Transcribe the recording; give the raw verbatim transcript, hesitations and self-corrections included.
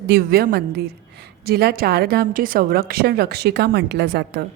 दिव्य मंदिर, जिला चारधामची संरक्षण रक्षिका म्हटलं जातं.